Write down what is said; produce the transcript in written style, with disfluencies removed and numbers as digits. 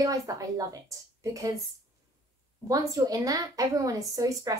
Realized that I love it because once you're in there, everyone is so stressed.